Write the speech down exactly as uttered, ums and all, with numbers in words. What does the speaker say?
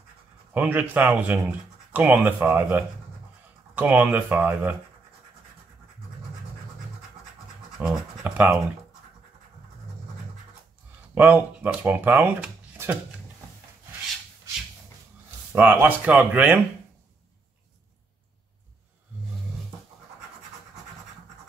hundred thousand. Come on the fiver. Come on the fiver. Oh, a pound. Well, that's one pound. Right, last card, Graham.